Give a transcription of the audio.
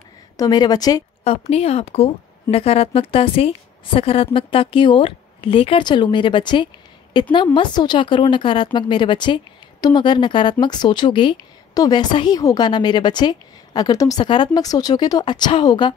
तो मेरे बच्चे, अपने आप को नकारात्मकता से सकारात्मकता की ओर लेकर चलो मेरे बच्चे। इतना मत सोचा करो नकारात्मक मेरे बच्चे। तुम अगर नकारात्मक सोचोगे तो वैसा ही होगा ना मेरे बच्चे। अगर तुम सकारात्मक सोचोगे तो अच्छा होगा।